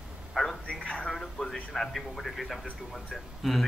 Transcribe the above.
I don't think I'm in a position at the moment, at least I'm just 2 months in, to